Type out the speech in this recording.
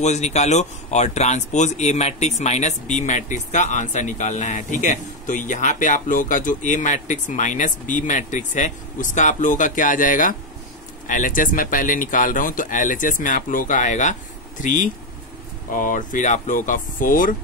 निकालो और transpose A matrix minus B matrix का आंसर निकालना है, ठीक है। तो यहाँ पे आप लोगों का जो A matrix minus B matrix है उसका आप लोगों का क्या आ जाएगा, LHS मैं पहले निकाल रहा हूं, तो LHS में आप लोगों का आएगा 3 और फिर आप लोगों का 4।